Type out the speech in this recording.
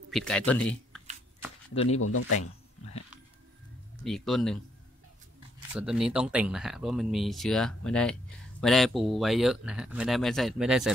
ผิดไก่ต้นนี้ ต้นนี้ผมต้องแต่งนะฮะ อีกต้นหนึ่ง ส่วนต้นนี้ต้องแต่งนะฮะเพราะมันมีเชื้อไม่ได้ปูไว้เยอะนะฮะไม่ได้ใส่